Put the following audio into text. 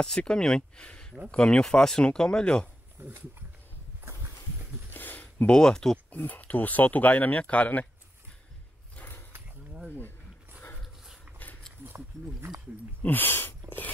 Esse caminho, hein? Caminho fácil nunca é o melhor. Boa, tu solta o galho na minha cara, né? Ai, mano. Me sentindo bicho aí.